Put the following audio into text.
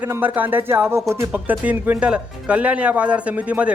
Number कांद्याची आवक होती फक्त 3 क्विंटल कल्याण या बाजार समितीमध्ये.